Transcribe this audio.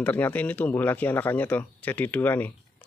Ternyata ini tumbuh lagi anakannya tuh, jadi dua nih.